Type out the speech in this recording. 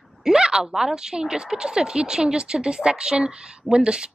Not a lot of changes, but just a few changes to this section. When the